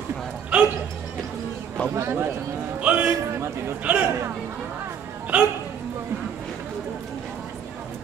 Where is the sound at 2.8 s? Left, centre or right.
Centre.